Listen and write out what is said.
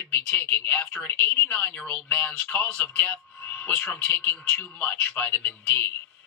Be taking after an 89-year-old man's cause of death was from taking too much vitamin D.